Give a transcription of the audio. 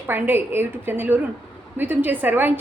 पांडे या यूट्यूब चॅनलवरून मी तुमचे सर्वांचे.